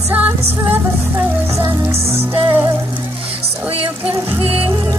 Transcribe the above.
Time's forever frozen still, so you can keep.